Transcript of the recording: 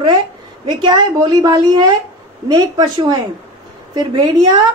रहे, वे क्या है? भोली भाली है, नेक पशु हैं। फिर भेड़िया।